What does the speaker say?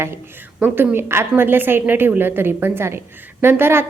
आहे. मग तुम्ही आतमधल्या साईडनं ठेवलं तरी पण चालेल. नंतर आता.